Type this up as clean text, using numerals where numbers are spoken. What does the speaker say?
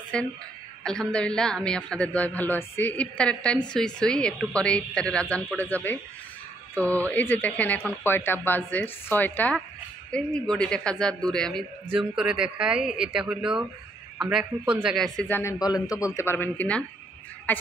আছেন? আলহামদুলিল্লাহ, আমি আপনাদের দোয়ায় ভালো আছি। ইফতারের টাইম সুই সুই, একটু পরে ইফতারের আজান পড়ে যাবে। তো এই যে দেখেন এখন কয়টা বাজে, 6টা। এই গড়ি দেখা যায় দূরে, আমি জুম করে দেখাই। এটা হলো আমরা এখন কোন জায়গায় আছি জানেন? বলেন তো, বলতে পারবেন কি না? আচ্ছা।